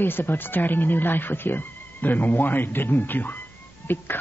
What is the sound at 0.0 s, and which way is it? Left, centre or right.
Speech, left.